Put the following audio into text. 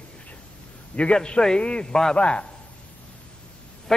You get saved by that.